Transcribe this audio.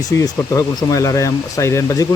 কিছু ইউজ করতে হয়, কোনো সময় অ্যালার্ম, সাইরেন বা যে কোনো।